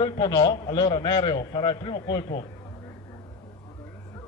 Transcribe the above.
Colpo no, allora Nereo farà il primo colpo.